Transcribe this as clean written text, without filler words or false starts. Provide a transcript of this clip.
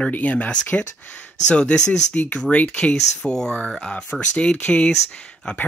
EMS kit. So this is the great case for first aid case,